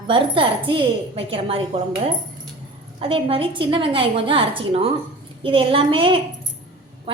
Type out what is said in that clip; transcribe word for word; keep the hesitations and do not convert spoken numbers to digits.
வறுத்து அரைச்சி வைக்கிற மாதிரி குழம்பு. அதே மாதிரி சின்ன வெங்காயம் கொஞ்சம் அரைச்சிக்கணும். இது எல்லாமே.